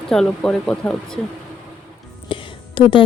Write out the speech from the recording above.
চলো পরে কথা হচ্ছে। তো।